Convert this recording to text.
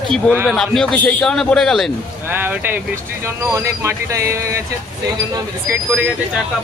কি বলবেন, আপনিও কি সেই কারণে পড়ে গেলেন? হ্যাঁ, ওইটাই, বৃষ্টির জন্য অনেক মাটিটা এ হয়ে গেছে, সেই জন্য স্কেট করে গেছে চাকা।